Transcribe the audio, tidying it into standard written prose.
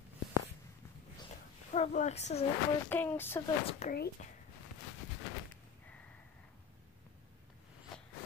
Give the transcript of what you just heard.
Roblox isn't working, so that's great.